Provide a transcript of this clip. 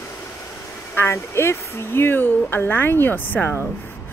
And if you align yourself